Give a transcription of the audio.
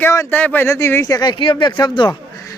કહેવાનું થાય ભાઈ નદી વિશે કઈ કયો બે શબ્દો?